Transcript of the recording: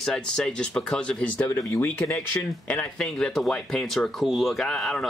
I'd say, just because of his WWE connection, and I think that the white pants are a cool look. I don't know.